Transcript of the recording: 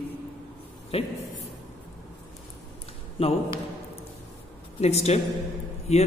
Right? Now next step, here.